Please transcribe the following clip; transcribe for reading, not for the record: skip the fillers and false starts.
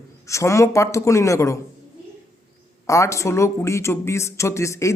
সম্যক পার্থক্য নির্ণয় করো। 8, 16, 20, 24, 36 এই।